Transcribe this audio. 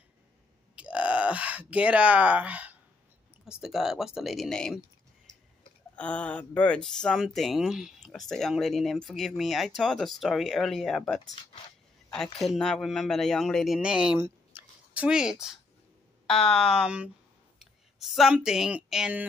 Geta, what's the guy? What's the lady name? Bird something. What's the young lady name? Forgive me. I told the story earlier, but I could not remember the young lady name. Tweet something in.